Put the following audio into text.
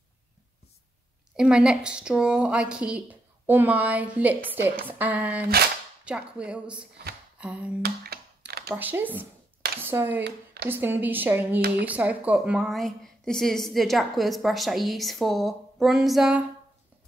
In my next drawer, I keep all my lipsticks and Jack Wills brushes. So I'm just going to be showing you. So I've got this is the Jack Wills brush that I use for bronzer.